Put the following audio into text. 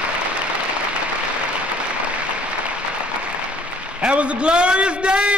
That was a glorious day.